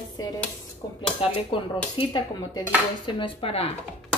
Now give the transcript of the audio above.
Hacer es completarle con rosita. Como te digo, esto no es para